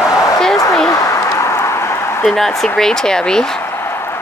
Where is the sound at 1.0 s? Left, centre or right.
Left.